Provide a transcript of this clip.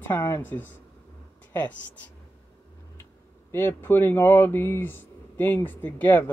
Times is test. They're putting all these things together.